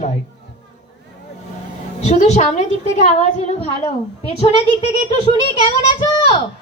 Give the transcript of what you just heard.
শুধু সামনের দিক থেকে আওয়াজ এলো ভালো, পেছনের দিক থেকে একটু শুনি, কেমন আছো?